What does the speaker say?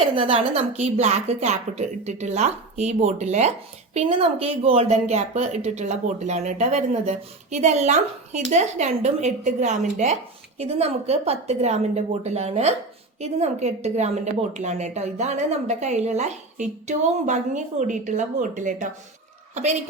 വരുന്നതാണ് നമുക്ക് ഈ ബ്ലാക്ക് ക്യാപ്പ് ഇട്ടിട്ടുള്ള ഈ ബോട്ടില്. പിന്നെ നമുക്ക് ഈ ഗോൾഡൻ ക്യാപ്പ് ഇട്ടിട്ടുള്ള ബോട്ടിലാണ് കേട്ടോ വരുന്നത്. ഇതെല്ലാം ഇത് രണ്ടും 8 ഗ്രാമിന്റെ, ഇത് നമുക്ക് 10 ഗ്രാമിന്റെ ബോട്ടിലാണ്, ഇത് നമുക്ക് 8 ഗ്രാമിന്റെ ബോട്ടിലാണ് കേട്ടോ. ഇതാണ് നമ്മുടെ കയ്യിലുള്ള ഏറ്റവും ഭംഗി കൂടിയിട്ടുള്ള ബോട്ടിൽ കേട്ടോ. അപ്പൊ എനിക്ക്